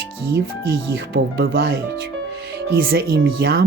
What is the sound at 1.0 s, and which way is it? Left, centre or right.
Speech, right.